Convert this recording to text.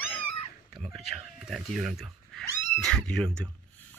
Tak mau kacau. Dia tak tidur dalam tu. Dia tak tidur dalam tu.